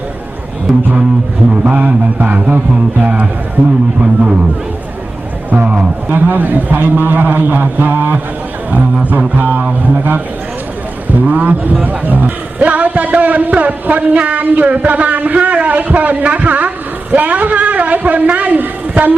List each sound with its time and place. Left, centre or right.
0.7 s double bass: centre
1.6 s a man's voice: right
5.5 s a man's voice: right
11.3 s a man's voice: right